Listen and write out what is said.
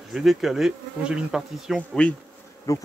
Je vais décaler. Comme j'ai mis une partition. Oui. Donc.